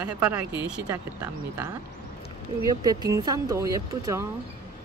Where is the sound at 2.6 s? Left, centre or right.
Centre.